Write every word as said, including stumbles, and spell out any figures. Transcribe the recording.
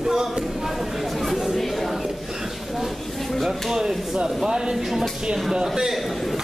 Готовится Павел Чумаченко.